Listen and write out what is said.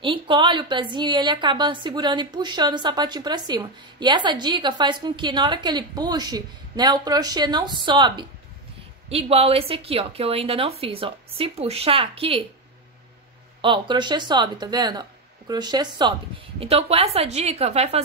Encolhe o pezinho e ele acaba segurando e puxando o sapatinho pra cima. E essa dica faz com que na hora que ele puxe, né, o crochê não sobe. Igual esse aqui, ó, que eu ainda não fiz, ó. Se puxar aqui, ó, o crochê sobe, tá vendo? O crochê sobe. Então, com essa dica, vai fazer